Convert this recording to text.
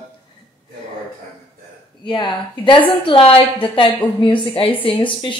I have a hard time with that. Yeah, he doesn't like the type of music I sing, especially.